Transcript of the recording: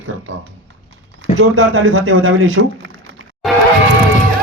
करता हूँ। જોરદાર તાલીઓ સાથે વધાવી લઈશું.